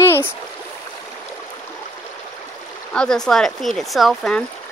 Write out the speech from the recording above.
Jeez. I'll just let it feed itself in.